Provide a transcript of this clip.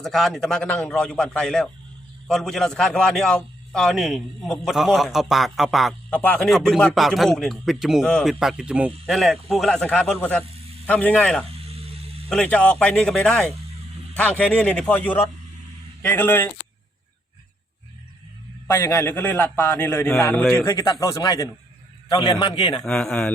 สังขารนี่อาตมาก็นั่งรออยู่บ้านไพรแล้ว ก็หลวงปู่จะละสังขารเขาว่านี่เอานี่หมด เอาปาก เอาปาก เอาปากคนนี้ดึงมาปิดจมูกนี่ ปิดจมูก ปิดปากปิดจมูก นั่นแหละ ปู่ก็ละสังขาร พอหลวงปู่ทำยังไงล่ะ ก็เลยจะออกไปนี่ก็ไม่ได้ ทางแค่นี้นี่ พออยู่รถ แกก็เลย ไปยังไงเลย ก็เลยลัดป่านี่เลย นี่ ลานมันชื่อเคยกิตัดเราสมัยเดน เราเรียนมันกี้นะ